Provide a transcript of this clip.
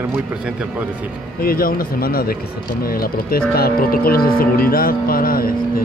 Muy presente al Padre Silvio. Oye, ya una semana de que se tome la protesta, protocolos de seguridad para